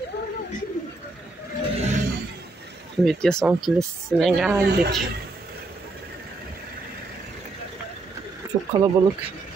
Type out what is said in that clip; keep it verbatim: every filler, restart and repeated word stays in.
Evet, Yason Kilisesi'ne geldik. Çok kalabalık.